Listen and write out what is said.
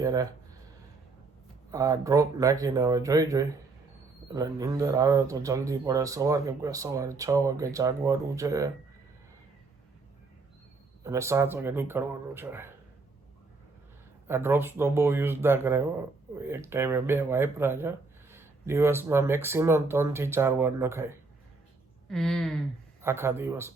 અત્યારે આ ડ્રોપ નાખીને હવે જોઈ જોઈ, એટલે નીંદર આવે તો જલ્દી પડે સવાર, કેમ કે સવારે 6 વાગે જાગવાનું છે અને 7 વાગે નીકળવાનું છે. આ ડ્રોપ્સનો બહુ યુઝ ના કરાય હો. એક ટાઈમે બે વાપરા છે. દિવસમાં મેક્સિમમ 3થી 4 વાર નખાય આખા દિવસ.